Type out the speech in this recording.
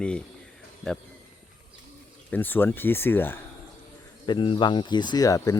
นี่แบบเป็นสวนผีเสื้อ เป็นวังผีเสื้อเป็น